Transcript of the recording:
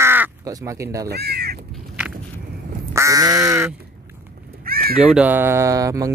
Kok semakin dalam. Ini dia udah.